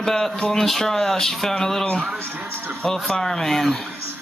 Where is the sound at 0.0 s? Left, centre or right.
Centre.